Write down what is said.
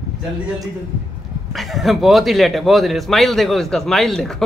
जल्दी जल्दी जल्दी। बहुत ही लेट है, बहुत ही लेट। स्माइल देखो इसका, स्माइल देखो।